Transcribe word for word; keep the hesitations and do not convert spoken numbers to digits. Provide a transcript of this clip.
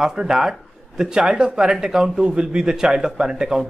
After that, the child of parent account two will be the child of parent account.